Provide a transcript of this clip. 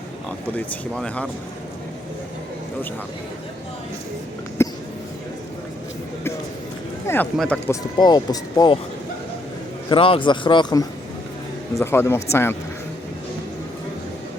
А от подивіться, хіба не гарно? Дуже гарно. І от ми так поступово, поступово, крок за кроком заходимо в центр.